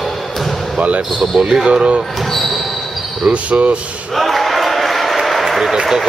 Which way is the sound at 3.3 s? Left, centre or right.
Right.